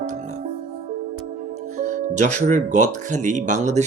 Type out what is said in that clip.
না। যশোরের গদখালি বাংলাদেশ।